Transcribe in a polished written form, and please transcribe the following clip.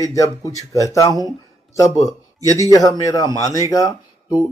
जब कुछ कहता हूँ तब यदि यह मेरा मानेगा तो।